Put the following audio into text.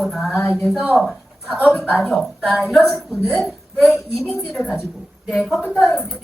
이래서 작업이 많이 없다 이러신 분은 내 이미지를 가지고 내 컴퓨터에 있는.